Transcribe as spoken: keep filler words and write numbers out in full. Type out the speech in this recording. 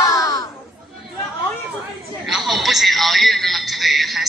然后不仅熬夜呢，腿还。